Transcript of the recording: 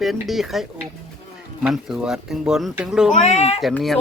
ป๋นดีใค่อุ้ม มันสวดตึงบนตึงลุ่ม จะเนียน